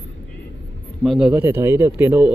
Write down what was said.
Mọi người có thể thấy được tiến độ.